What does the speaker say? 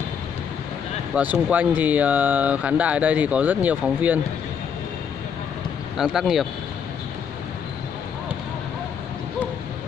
Và xung quanh thì khán đài đây thì có rất nhiều phóng viên đang tác nghiệp.